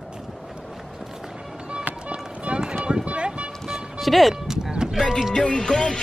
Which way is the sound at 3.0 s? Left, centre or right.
Right.